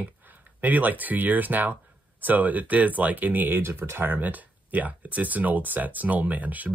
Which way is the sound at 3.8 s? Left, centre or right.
Right.